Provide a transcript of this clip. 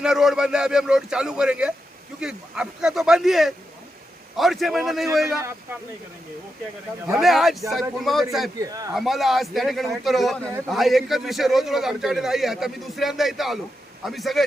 Road बंद है, अभी हम रोड चालू करेंगे, क्योंकि आपका तो बंद ही है और 6 महीने नहीं होएगा. आप काम नहीं करेंगे, वो क्या करेंगे? हमें आज साहेब, कुमावत साहेब, आम्हाला आज त्या ठिकाणी उत्तर हा एकच विषय रोज रोज आमच्याकडे नाही. आता मी दुसऱ्यांदा इथं आलो. आम्ही सगळे.